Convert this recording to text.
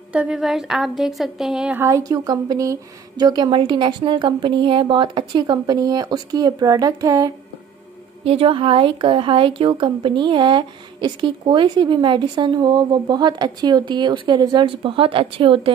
तो व्यूअर्स, आप देख सकते हैं high Q company जो कि मल्टीनेशनल कंपनी है, बहुत अच्छी कंपनी है, उसकी ये प्रोडक्ट है। ये जो high Q company है, इसकी कोई सी भी मेडिसिन हो वो बहुत अच्छी होती है, उसके रिज़ल्ट्स बहुत अच्छे होते हैं।